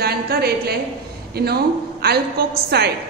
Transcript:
દાન કરે એટલે એનો આલ્કોક્સાઇડ.